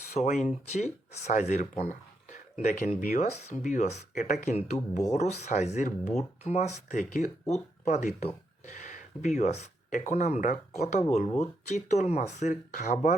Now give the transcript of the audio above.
6 ইঞ্চি সাইজের পোনা। দেখেন বিয়স, এটা কিন্তু বড় সাইজের বুট মাছ থেকে উৎপাদিত। বিয়স, এখন আমরা কথা বলবো চিতল মাছের খাবার।